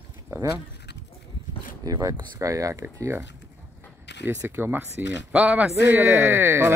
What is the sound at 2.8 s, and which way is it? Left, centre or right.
Speech, right.